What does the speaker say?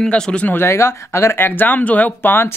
का सोल्यूशन हो जाएगा। अगर एग्जाम जो है वो 5